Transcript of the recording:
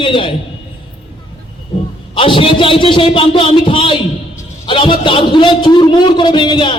যায়, আর সে চাইছে সেই পান্তুয়া আমি খাই, আর আমার দাঁতগুলো চুরমুর করে ভেঙে যায়।